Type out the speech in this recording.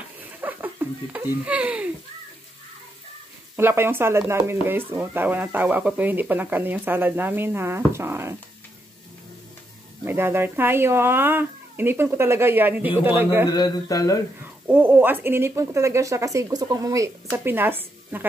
15. Wala pa yung salad namin, guys. Oh, tawa na tawa ako pero hindi pa nakano yung salad namin, ha. Char. May dollar tayo. Inipon ko talaga yan. Hindi ko talaga. $100? Oo, as ininipon ko talaga siya kasi gusto kong umuwi sa Pinas.